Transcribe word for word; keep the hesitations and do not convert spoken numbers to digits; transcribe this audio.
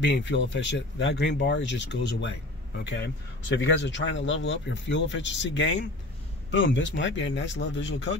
Being fuel efficient, that green bar just goes away. Okay, so if you guys are trying to level up your fuel efficiency game, boom, this might be a nice little visual coach.